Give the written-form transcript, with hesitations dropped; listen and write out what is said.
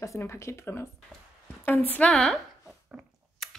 Was in dem Paket drin ist. Und zwar